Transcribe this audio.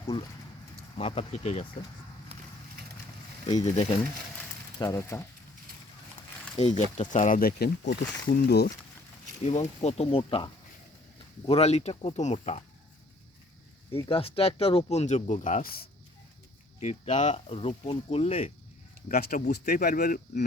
ফুল মাথা ফেটে গেছে। এই যে দেখেন চারাটা, এই যে একটা চারা দেখেন কত সুন্দর এবং কত মোটা, গোড়ালিটা কত মোটা। এই গাছটা একটা রোপণযোগ্য গাছ। এটা রোপণ করলে গাছটা বুঝতেই পারবেন।